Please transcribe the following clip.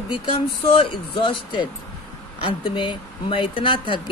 Become so exhausted. अंत में मैं इतना थक।